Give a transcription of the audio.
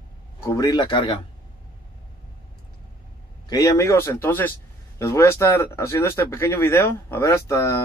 cubrir la carga. Ok, amigos, entonces les voy a estar haciendo este pequeño video. A ver hasta